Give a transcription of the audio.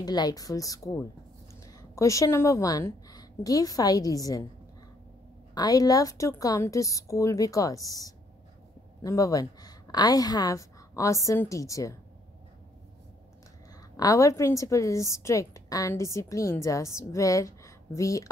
Delightful school. Question number 1. Give 5 reasons. I love to come to school because number 1. I have awesome teacher. Our principal is strict and disciplines us where we